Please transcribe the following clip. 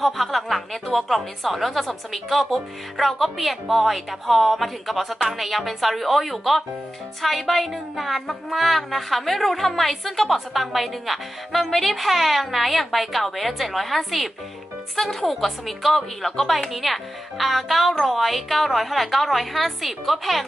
พอพักหลังๆเนี่ยตัวกล่องดินสอเริ่มสะสม Smiggle ปุ๊บเราก็เปลี่ยนบ่อย แต่พอมาถึงกระเป๋าสตางค์เนี่ยยังเป็น Sanrio อยู่ก็ ใช้ใบหนึ่งนานมากๆนะคะ ไม่รู้ทำไมซึ่งกระเป๋าสตางค์ใบหนึ่งอ่ะมันไม่ได้แพงนะอย่างใบเก่าใบละ750ซึ่งถูกกว่า Smiggle อีกแล้วก็ใบนี้เนี่ย900 900เท่าไหร่950ก็แพง